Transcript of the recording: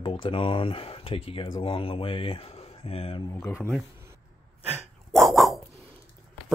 Bolt it on, take you guys along the way, and we'll go from there.